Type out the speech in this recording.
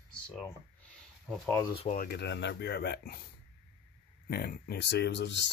So I'll pause this while I get it in there. Be right back. And you see, it was just